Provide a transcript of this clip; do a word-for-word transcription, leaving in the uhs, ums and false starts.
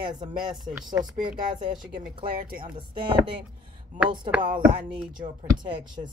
As a message. So Spirit guides, I ask you give me clarity, understanding. Most of all, I need your protection.